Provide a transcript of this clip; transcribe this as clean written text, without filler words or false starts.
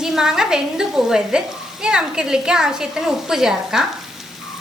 മാങ്ങ വെന്ത് പോവരുത്. ഇനി നമുക്കിതിലേക്ക് ആവശ്യത്തിന് ഉപ്പ് ചേർക്കാം.